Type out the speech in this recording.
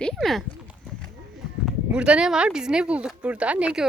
Değil mi? Burada ne var? Biz ne bulduk burada? Ne gördük?